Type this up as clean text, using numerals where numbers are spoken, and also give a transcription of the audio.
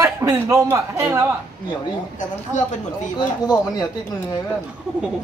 มันลมอ่ะแห้งแล้วอ่ะ เหนียวดิ แต่มันเคลือบเป็นเหมือนฟิล์ม กูบอกมันเหนียวติดมือไงเพื่อน